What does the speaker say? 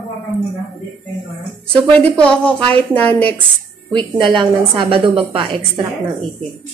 So, pwede po ako kahit na next week na lang ng Sabado magpa-extract ng ipin.